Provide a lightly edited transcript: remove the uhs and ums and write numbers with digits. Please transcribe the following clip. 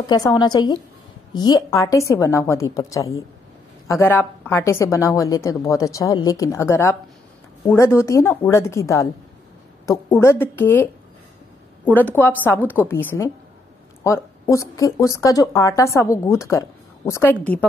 कैसा होना चाहिए? ये आटे से बना हुआ दीपक चाहिए। अगर आप आटे से बना हुआ लेते हैं तो बहुत अच्छा है, लेकिन अगर आप उड़द होती है ना, उड़द की दाल, तो उड़द को आप साबुत को पीस लें और उसका जो आटा सा वो गूंथ कर उसका एक दीपक।